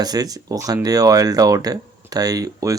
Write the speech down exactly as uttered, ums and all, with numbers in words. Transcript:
Passage, ওখান দিয়ে অয়েলটা ওঠে, তাই ওই।